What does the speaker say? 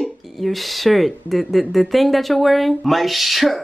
Your shirt, the thing that you're wearing? My shirt.